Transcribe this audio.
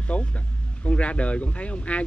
Tốt đó. Con ra đời con thấy không, ai.